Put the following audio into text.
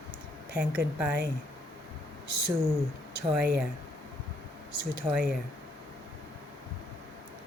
แพงเกินไป Zu teuer, zu teuer.